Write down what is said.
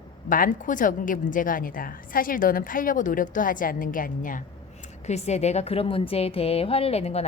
많고 적은 게 문제가 아니다. 사실 너는 팔려고 노력도 하지 않는 게 아니냐. 글쎄, 내가 그런 문제에 대해 화를 내는 건.